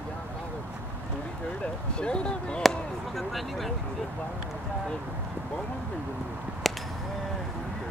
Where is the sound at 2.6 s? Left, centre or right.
Centre.